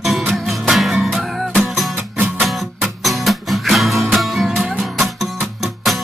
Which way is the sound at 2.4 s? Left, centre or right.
Centre.